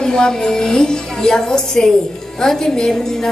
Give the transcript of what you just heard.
A mim e a você, antes mesmo de